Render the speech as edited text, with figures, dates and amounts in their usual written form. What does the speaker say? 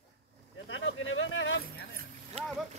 เดี๋ยวตัดเอาขึ้นในเบื้องนะครับ